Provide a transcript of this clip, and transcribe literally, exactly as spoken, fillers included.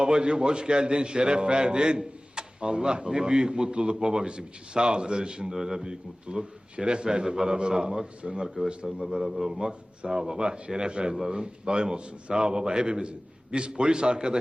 Babacığım hoş geldin, şeref Sağ ol. verdin. Allah ne Baba. büyük mutluluk baba bizim için. Sağ olasın. Bizler için de öyle büyük mutluluk. Seninle Şeref verdin baba, sağ ol. beraber olmak, senin arkadaşlarınla beraber olmak. Sağ ol baba, şeref verdin. Başarıların daim olsun. Sağ ol baba hepimizin. Biz polis arkadaş.